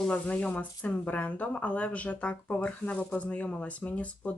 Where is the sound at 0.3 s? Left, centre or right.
Centre.